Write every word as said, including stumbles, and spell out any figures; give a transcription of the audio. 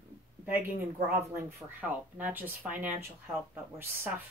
begging and groveling for help, not just financial help, but we're suffering.